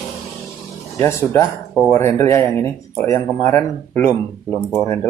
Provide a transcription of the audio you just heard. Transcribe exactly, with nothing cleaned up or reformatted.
Ya sudah power handle ya yang ini. Kalau yang kemarin belum, belum power handle.